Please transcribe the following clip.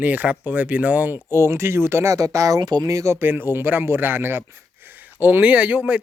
นี่ครับพ่อแม่พี่น้องโอ่งที่อยู่ต่อหน้าต่อตาของผมนี่ก็เป็นโอ่งโบราณโบราณนะครับ โอ่งนี้อายุไม่